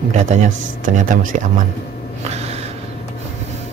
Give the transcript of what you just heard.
Datanya ternyata masih aman.